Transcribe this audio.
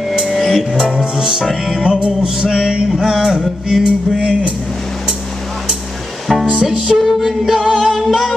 It was the same old same, how have you been? Since you've been gone, my